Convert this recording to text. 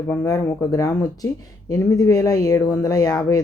బంగారం ఒక గ్రాము వచ్చి 8,750.